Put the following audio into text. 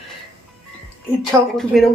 ইচ্ছাও করছে বেরোবো।